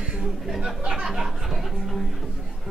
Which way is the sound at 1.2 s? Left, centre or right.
Centre.